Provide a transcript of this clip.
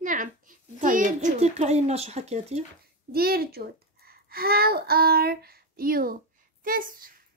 نعم. طيب، انت اقرأي لنا شو حكيتي. Dear Jude, how are you? This